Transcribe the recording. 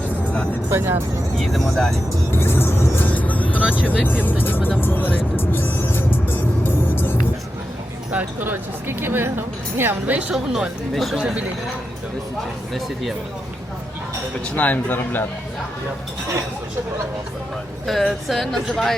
Сказати. Понятно. Їдемо далі. Коротше, вип'ємо, тоді будемо говорити. Так, коротше, скільки виграв? Ні, він вийшов в ноль. Покажи білет. 10 євро. Починаємо заробляти. Це називається.